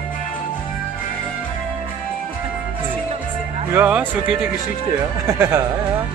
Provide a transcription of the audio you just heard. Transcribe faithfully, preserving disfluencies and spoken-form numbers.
Ja, so geht die Geschichte, ja. Ja.